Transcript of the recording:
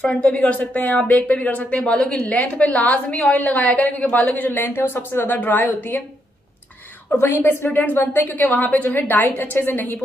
Front पे भी कर सकते हैं आप, बैक पे भी कर सकते हैं। बालों की लेंथ पे लाजमी ऑयल लगाया करें, क्योंकि बालों की जो लेंथ है वो सबसे ज्यादा ड्राई होती है और वहीं पे स्प्लिट एंड्स बनते हैं, क्योंकि वहां पे जो है डाइट अच्छे से नहीं।